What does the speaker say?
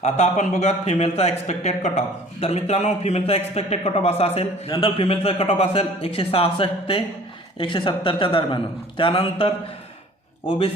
आता आपण बघूयात फिमेलचा expected cut off. तर मित्रांनो, फिमेलचा expected cut off असा असेल. जनरल फिमेलचा कट ऑफ असेल 166 ते 170च्या दरम्यान. त्यानंतर OBC.